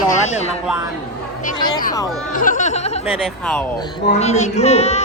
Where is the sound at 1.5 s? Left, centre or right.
Centre.